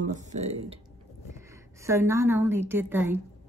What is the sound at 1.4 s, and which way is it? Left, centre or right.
A woman's voice, centre.